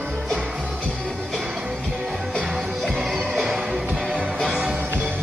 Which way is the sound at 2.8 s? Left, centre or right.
Centre.